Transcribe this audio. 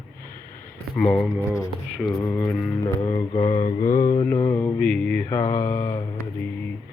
মম শূন্য গগন বিহারী।